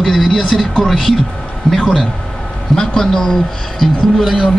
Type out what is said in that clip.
Que debería hacer es corregir, mejorar. Más cuando en julio del año